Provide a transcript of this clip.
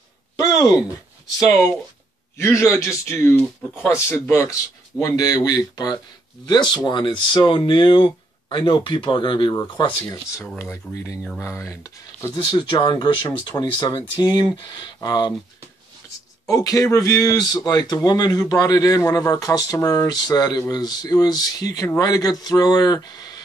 Boom! So usually I just do requested books one day a week, but this one is so new, I know people are going to be requesting it, so we're like reading your mind. But this is John Grisham's 2017. Okay reviews, like the woman who brought it in, one of our customers said it was he can write a good thriller.